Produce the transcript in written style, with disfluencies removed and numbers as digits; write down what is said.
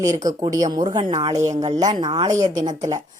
இருக்கக்கூடிய முருகன் ஆலயங்கள்ல நாளைய தினத்துல.